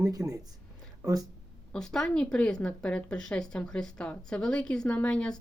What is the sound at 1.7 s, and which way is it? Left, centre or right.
A woman's voice, centre.